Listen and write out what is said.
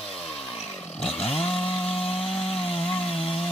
(no speech)